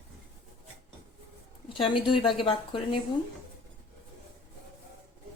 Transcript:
এটা আমি দুই ভাগে ভাগ করে নেব।